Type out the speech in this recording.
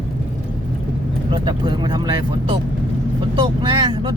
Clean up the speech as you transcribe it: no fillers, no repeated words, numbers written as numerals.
รถดับเพลิงมาทำอะไรฝนตก ฝนตกนะรถ